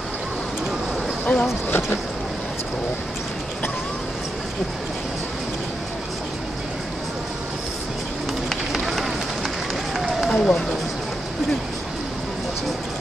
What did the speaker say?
Oh, that one's fancy. That's cool. I love those.